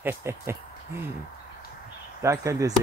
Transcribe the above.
Da könnt ihr sehen.